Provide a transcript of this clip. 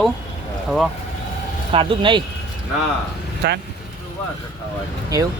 હવે ખાધું કે નહીં? ના. તાન? એવું.